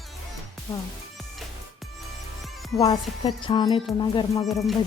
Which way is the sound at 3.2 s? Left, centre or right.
Centre.